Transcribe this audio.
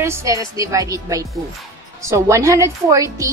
Let us divide it by 2. So, 140